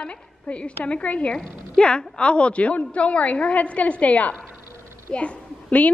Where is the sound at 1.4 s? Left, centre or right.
Centre.